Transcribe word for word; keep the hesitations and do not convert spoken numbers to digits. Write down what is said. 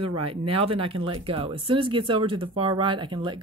The right. Now then I can let go. As soon as it gets over to the far right, I can let